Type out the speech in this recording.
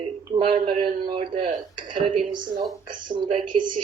Marmara'nın orada Karadeniz'in o kısımda.